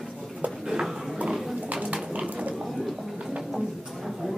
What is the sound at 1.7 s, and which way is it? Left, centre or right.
Bird, right.